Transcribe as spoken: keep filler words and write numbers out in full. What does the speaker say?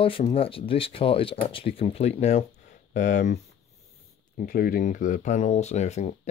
Aside from that, this car is actually complete now, um, including the panels and everything.